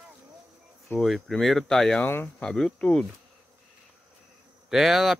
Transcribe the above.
Foi, primeiro taião, abriu tudo. Até ela.